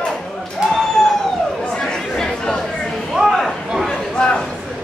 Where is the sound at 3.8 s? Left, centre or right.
Centre.